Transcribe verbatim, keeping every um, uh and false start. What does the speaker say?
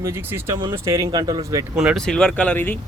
Music system, steering controllers పెట్టుకున్నాడు. Silver colour ఇది.